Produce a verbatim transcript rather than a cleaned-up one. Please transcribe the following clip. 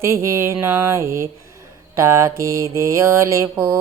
नाही टाकी देयले.